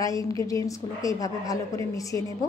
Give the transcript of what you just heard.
Dry ইনগ্রিডিয়েন্টসগুলোকে এইভাবে ভালো করে মিশিয়ে নেব।